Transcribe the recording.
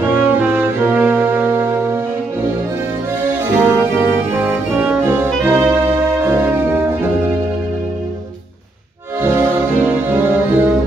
(no speech)